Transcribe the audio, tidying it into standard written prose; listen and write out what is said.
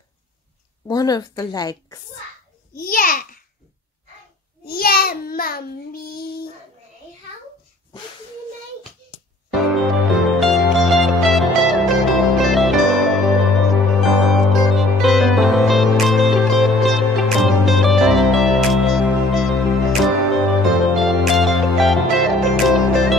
One of the legs. Yeah. Yeah, Mummy. Mummy, how do you make?